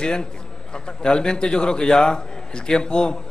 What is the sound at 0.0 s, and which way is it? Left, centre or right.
A man's voice, left.